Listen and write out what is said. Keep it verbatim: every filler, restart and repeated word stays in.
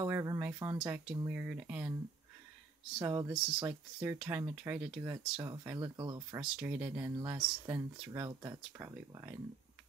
However, my phone's acting weird, and so this is like the third time I try to do it, so if I look a little frustrated and less than thrilled, that's probably why.